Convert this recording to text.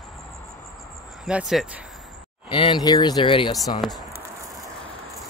That's it. And here is the radiosonde.